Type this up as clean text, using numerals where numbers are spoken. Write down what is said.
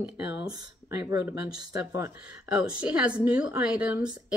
Else. I wrote a bunch of stuff on. Oh, she has new items.